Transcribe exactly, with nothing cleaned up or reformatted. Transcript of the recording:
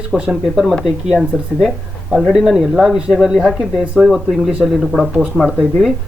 Question paper ಮತ್ತು key answers ಇದೆ. Already ನಾನು ಎಲ್ಲ ವಿಷಯಗಳಲ್ಲಿ ಹಾಕಿದ್ದೆ. ಸೊ ಇವತ್ತು ಇಂಗ್ಲೀಷಲ್ಲಿ ಕೂಡ ಪೋಸ್ಟ್ ಮಾಡ್ತಾ ಇದ್ದೀವಿ.